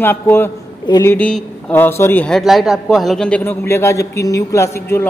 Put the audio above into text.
आपको LED headlight आपको halogen देखने को मिलेगा, जबकि न्यू क्लासिक जो